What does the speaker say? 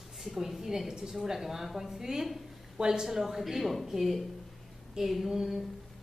Si coinciden, que estoy segura que van a coincidir, ¿cuáles son los objetivos? Que en un